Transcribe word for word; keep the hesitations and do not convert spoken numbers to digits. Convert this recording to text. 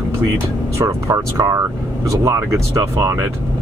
Complete sort of parts car. There's a lot of good stuff on it.